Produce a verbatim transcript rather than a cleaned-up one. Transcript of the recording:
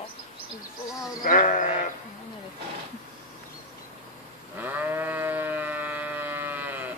Even volhouden. En dan.